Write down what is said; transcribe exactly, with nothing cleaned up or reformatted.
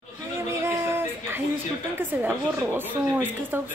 Ay, amigas, ay, disculpen que se vea borroso, es que está